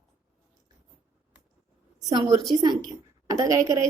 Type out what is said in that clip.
समोरची संख्या. आता काय करायचं?